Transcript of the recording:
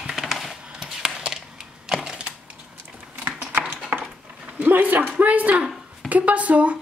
Maestra, maestra, ¿qué pasó?